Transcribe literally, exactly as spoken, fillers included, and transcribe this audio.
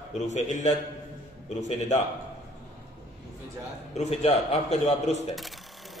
हरूफ इल्लत, हरूफ निदा। हरूफ जार। आपका जवाब दुरुस्त है।